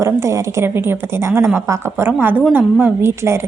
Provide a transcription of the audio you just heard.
உரம் தயாரிக்கிற வீடியோ பற்றி தாங்க நம்ம பார்க்க போகிறோம். அதுவும் நம்ம வீட்டில்.